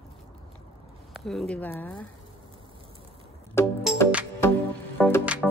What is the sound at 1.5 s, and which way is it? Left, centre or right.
Speech, centre.